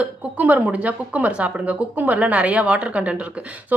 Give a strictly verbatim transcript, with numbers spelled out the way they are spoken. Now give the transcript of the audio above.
Cucumber முடிஞ்சால் cucumber சாப்பிடுங்க. குக்கும்பரில் நிறையா வாட்டர் கண்டென்ட் இருக்குது. ஸோ.